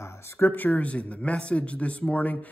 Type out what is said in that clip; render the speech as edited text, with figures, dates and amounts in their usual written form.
scriptures in the Message this morning.